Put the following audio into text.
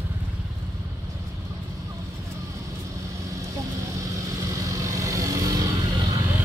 (no speech)